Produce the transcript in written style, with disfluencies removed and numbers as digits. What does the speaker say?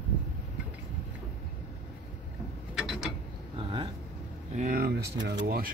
Alright, and I just need another washer.